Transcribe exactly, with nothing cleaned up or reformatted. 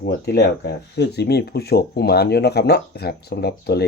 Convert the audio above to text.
งวดที่แล้วก็คือสิมีผู้โชคผู้หมานอยู่เนาะครับเนาะครับสำหรับตัวเลข